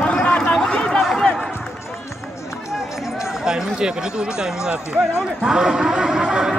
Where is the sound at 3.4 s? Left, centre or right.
Centre.